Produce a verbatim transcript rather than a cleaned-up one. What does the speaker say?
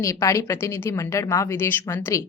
નેપાળી પ્રતિનિધિ મંડળમાં વિદેશ મંત્રી.